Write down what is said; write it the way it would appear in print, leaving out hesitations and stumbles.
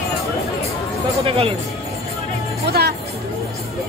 কোথায় গেল? কোথায়?